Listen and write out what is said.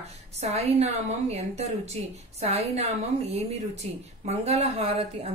సాయినామం ఎంత రుచి, సాయినామం ఏమి రుచి, మంగళహారతి.